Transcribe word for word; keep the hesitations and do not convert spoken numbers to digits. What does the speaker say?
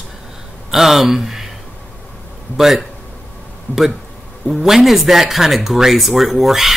Um, but, but when is that kind of grace, or, or